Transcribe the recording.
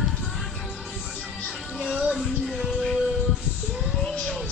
No.